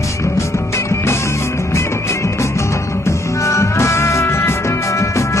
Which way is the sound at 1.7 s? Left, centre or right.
Left.